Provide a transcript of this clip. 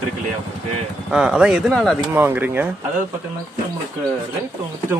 இருக்கு இல்லையா உங்களுக்கு? அதான் எதனால அதிகமாக வாங்குறீங்க? அதாவது பார்த்தீங்கன்னா உங்களுக்கு ரேட் வந்துட்டு.